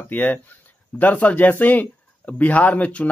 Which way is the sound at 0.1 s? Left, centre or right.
Left.